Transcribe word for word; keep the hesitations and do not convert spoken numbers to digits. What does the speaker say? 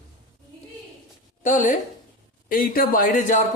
তাহলে এইটা বাইরে যাওয়ার।